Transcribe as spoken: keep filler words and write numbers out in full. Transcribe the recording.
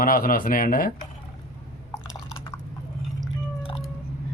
వాసన వస్తున్నాయండి.